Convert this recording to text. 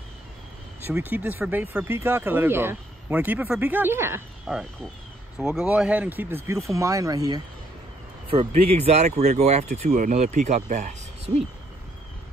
Should we keep this for bait for peacock or let it go? Want to keep it for peacock? Yeah. All right, cool. So we'll go ahead and keep this beautiful Mayan right here. For a big exotic, we're gonna go after too, another peacock bass. Sweet.